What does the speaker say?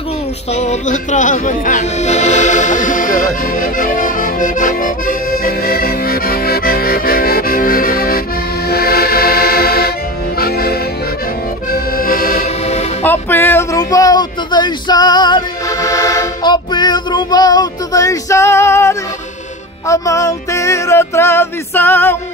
Gostou de trabalhar. Ó Pedro, vou-te deixar, ó Pedro, vou-te deixar a manter a tradição.